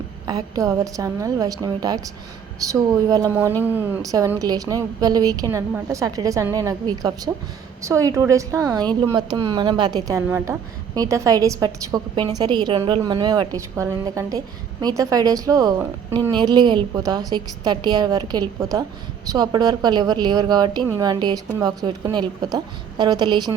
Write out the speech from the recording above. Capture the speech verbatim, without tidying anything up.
Back to our channel Vaishnavi Talks. So ఇవాళ morning సెవెన్కి లేచిన. ఇవాళ వీకెండ్ అనమాట. సాటర్డే సండే నాకు week offs. So ఈ టూ డేస్లో ఇల్లు మొత్తం మన బాధ్యత అనమాట. మిగతా ఫైవ్ డేస్ పట్టించుకోకపోయినా సరే ఈ రెండు రోజులు మనమే పట్టించుకోవాలి. ఎందుకంటే మిగతా ఫైవ్ డేస్లో నేను ఎర్లీగా వెళ్ళిపోతా, సిక్స్ థర్టీ వరకు వెళ్ళిపోతా. సో అప్పటి వరకు వాళ్ళు ఎవరు లేవరు కాబట్టి నేను వంట చేసుకుని బాక్స్ పెట్టుకుని వెళ్ళిపోతా. తర్వాత లేచిన.